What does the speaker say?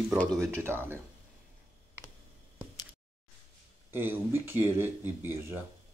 Brodo vegetale e un bicchiere di birra.